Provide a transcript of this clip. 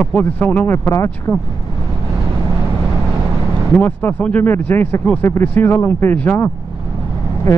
Posição não é prática. Numa situação de emergência que você precisa lampejar,